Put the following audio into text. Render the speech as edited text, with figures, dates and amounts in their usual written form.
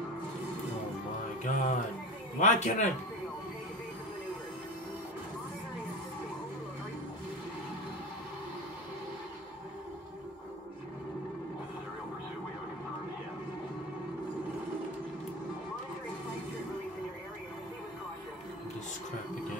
Oh my god. Why can't I? Signal. Take evasive maneuvers. Monitoring a system overload. This is aerial pursuit. We have a confirmed hit. Monitoring spike strip release in your area. Proceed with caution. This crap again.